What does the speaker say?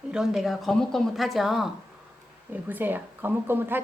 이런 데가 거뭇거뭇하죠? 예, 보세요. 거뭇거뭇하죠?